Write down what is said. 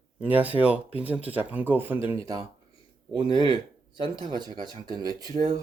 안녕하세요. 빈센투자 방구오펀드입니다. 오늘 산타가 제가 잠깐 외출해.